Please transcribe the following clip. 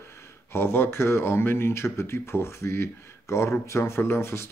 հավաքը, ամեն ինչը պիտի փոխվի, կոռուպցիան ֆլան։